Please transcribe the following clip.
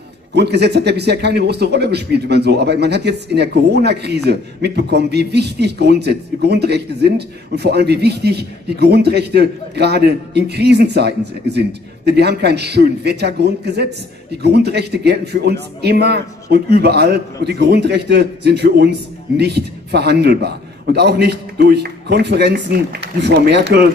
Grundgesetz hat ja bisher keine große Rolle gespielt, wenn man so, aber man hat jetzt in der Corona-Krise mitbekommen, wie wichtig Grundrechte sind und vor allem wie wichtig die Grundrechte gerade in Krisenzeiten sind. Denn wir haben kein Schönwettergrundgesetz. Die Grundrechte gelten für uns immer und überall und die Grundrechte sind für uns nicht verhandelbar. Und auch nicht durch Konferenzen, die Frau Merkel.